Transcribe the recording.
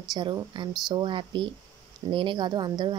వచ్చారు. I'm so happy. నేనే కాదు, అందరూ.